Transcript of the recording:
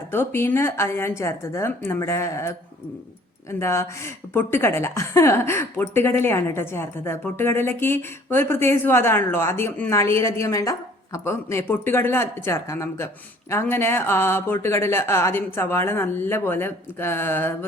പിന്നെ ഞാൻ ചേർത്തത് നമ്മുടെ എന്താ പൊട്ടുകടലയാണ് കേട്ടോ ചേർത്തത്. പൊട്ടുകടലയ്ക്ക് ഒരു പ്രത്യേക സ്വാദാണല്ലോ, അധികം നാളികേരധികം വേണ്ട. അപ്പം പൊട്ടുകടല ചേർക്കാം നമുക്ക്. അങ്ങനെ പൊട്ടുകടല ആദ്യം സവാള നല്ല പോലെ.